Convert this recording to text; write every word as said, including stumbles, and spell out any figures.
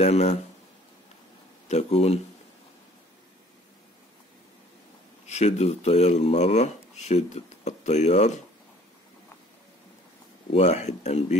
عندما تكون شدة التيار المارة، شدة التيار واحد أمبير.